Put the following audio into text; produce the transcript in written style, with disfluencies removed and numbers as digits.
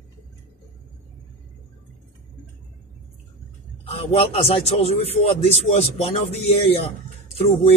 Well, as I told you before, this was one of the area through